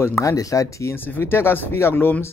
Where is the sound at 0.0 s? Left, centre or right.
Left.